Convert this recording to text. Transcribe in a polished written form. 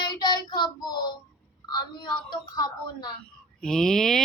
এইটাই খাবো, আমি অত খাবো না।